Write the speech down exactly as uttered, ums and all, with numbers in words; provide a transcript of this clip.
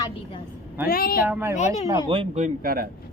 હંસિકા અમારી વયસમાં ગોઈમ ગોઈમ કરે.